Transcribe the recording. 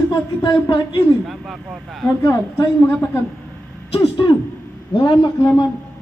Sifat kita yang baik ini, kawan-kawan, saya ingin mengatakan justru lama-kelamaan.